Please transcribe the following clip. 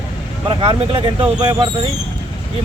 మన కార్మికులకు ఎంతో ఉపయోగపడుతుంది. ఈ.